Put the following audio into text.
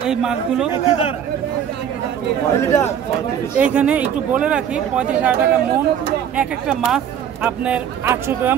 এই মাছগুলো এইখানে একটু বলে রাখি, 35,000 টাকা মন। এক একটা মাছ আপনার 800 গ্রাম।